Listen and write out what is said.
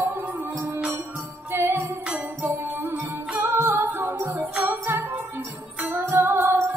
Trên trường tùng gió rung gió sắc chiều xưa đó.